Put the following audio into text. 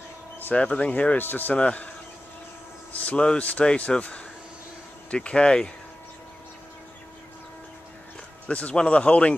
So everything here is just in a slow state of decay. This is one of the holding